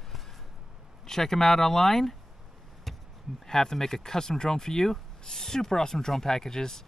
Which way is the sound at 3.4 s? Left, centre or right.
Centre.